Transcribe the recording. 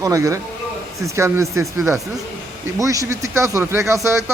Ona göre siz kendiniz tespit edersiniz. Bu işi bittikten sonra, frekans ayarladıktan